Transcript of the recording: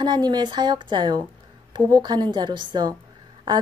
하나님의 사역자요 보복하는 자로서.